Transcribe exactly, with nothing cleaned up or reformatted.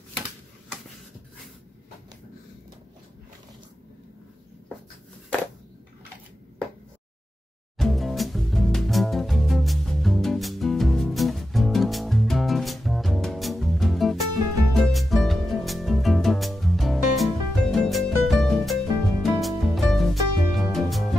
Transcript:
(no speech)